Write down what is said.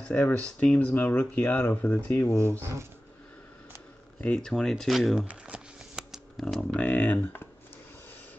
Ever Stiemsma rookie auto for the T-Wolves. 822. Oh, man.